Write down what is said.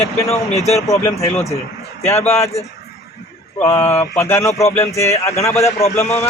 પેનો major problem થયેલો છે. ત્યારબાદ પગારનો પ્રોબ્લેમ છે. આ ઘણા બધા પ્રોબ્લેમોમાં.